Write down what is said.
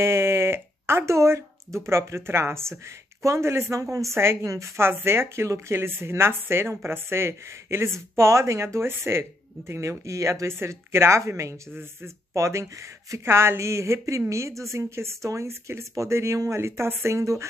A dor do próprio traço. Quando eles não conseguem fazer aquilo que eles nasceram para ser, eles podem adoecer, entendeu? E adoecer gravemente. Às vezes eles podem ficar ali reprimidos em questões que eles poderiam ali estar sendo